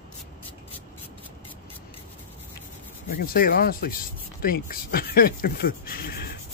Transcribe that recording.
I can say it honestly stinks.